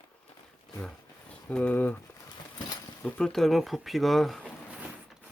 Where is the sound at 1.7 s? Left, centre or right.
Left.